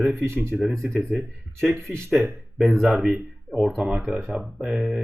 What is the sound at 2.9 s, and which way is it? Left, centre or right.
Speech, centre.